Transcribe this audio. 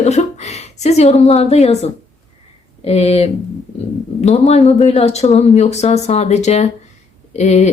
Siz yorumlarda yazın. Normal mi böyle açılım yoksa sadece